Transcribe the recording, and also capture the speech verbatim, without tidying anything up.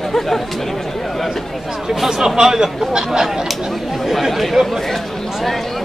¿Qué pasó, Pablo?